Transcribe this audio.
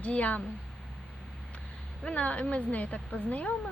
Діями. Ми з нею так познайомилися.